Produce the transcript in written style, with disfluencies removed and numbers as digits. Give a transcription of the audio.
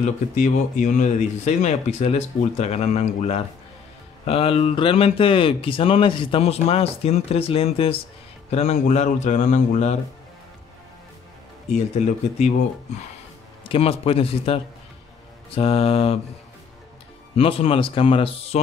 Objetivo y uno de 16 megapíxeles ultra gran angular. Realmente quizá no necesitamos más. Tiene tres lentes, gran angular, ultra gran angular y el teleobjetivo. ¿Qué más puedes necesitar? O sea, no son malas cámaras, son